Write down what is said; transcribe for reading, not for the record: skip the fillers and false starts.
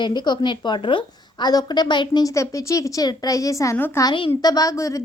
అండి coconut powder. అదొక్కటే బయట నుంచి తెప్పించి ట్రై చేశాను, కానీ ఇంత బాగా కుదిరిద్ది.